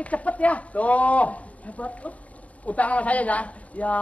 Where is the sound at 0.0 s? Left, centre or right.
Left.